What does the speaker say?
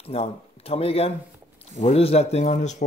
Now, tell me again, what is that thing on his forehead?